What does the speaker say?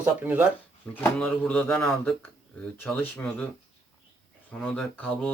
Saplimiz var. Çünkü bunları hurdadan aldık. Çalışmıyordu. Sonra da kablo.